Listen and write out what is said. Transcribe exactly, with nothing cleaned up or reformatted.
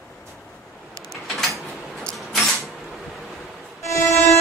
(no speech)